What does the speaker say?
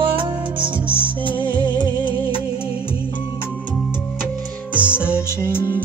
Words to say, searching.